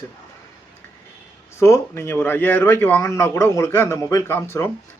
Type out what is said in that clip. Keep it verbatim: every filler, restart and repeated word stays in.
So நீங்கள் ஒரு ஐயாயிரம் ரூபாய்க்கு வாங்கணும்னா கூட உங்களுக்கு அந்த மொபைல் காமிச்சிரும்.